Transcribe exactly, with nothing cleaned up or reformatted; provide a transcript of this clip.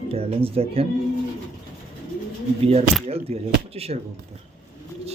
Balance দেখেন, BRPL দুই হাজার পঁচিশের কবুতর।